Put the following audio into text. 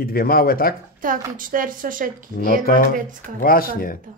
Dwie małe, tak? Tak, i cztery saszetki. Jedna No to grecka właśnie. Karta.